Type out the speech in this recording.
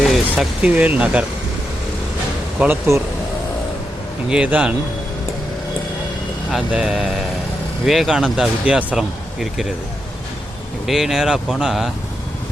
சக்திவேல் நகர், கொளத்தூர். இங்கே தான் அந்த விவேகானந்தா வித்யாசிரம் இருக்கிறது. இப்படியே நேராக போனால்